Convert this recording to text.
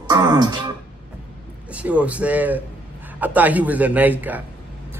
See what I'm saying? I thought he was a nice guy.